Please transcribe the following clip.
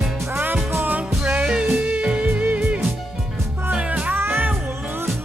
I'm going crazy. Honey, I will lose.